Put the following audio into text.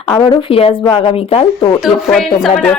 আবারও ফিরে আসবো আগামীকাল। তো এরপর তোমরা।